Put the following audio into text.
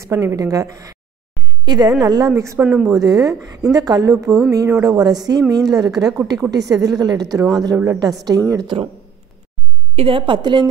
பண்ணி விடுங்க. இதை நல்லா மிக்ஸ் பண்ணும்போது இந்த கல்லுப்பு மீனோட உரசி மீனில் இருக்கிற குட்டி குட்டி செதில்கள் எடுத்துரும், அதில் உள்ள டஸ்ட்டையும் எடுத்துரும். இதை 10லேருந்து